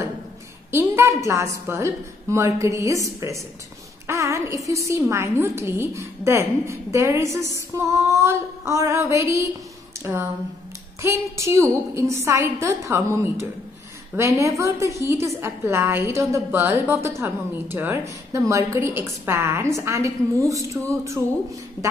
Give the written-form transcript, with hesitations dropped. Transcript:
In that glass bulb, mercury is present. And if you see minutely, then there is a small or a very thin tube inside the thermometer. Whenever the heat is applied on the bulb of the thermometer, the mercury expands and it moves through